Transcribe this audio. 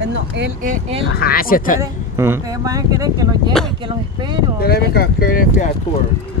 No, él, Ajá, sí está. Ustedes van a querer que los lleve, que los espero. Tell them you can carry them for a tour.